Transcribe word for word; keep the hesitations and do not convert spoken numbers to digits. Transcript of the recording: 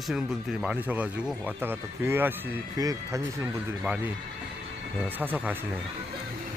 하시는 분들이 많으셔가지고 왔다 갔다 교회 하시 교회 다니시는 분들이 많이 어, 사서 가시네요.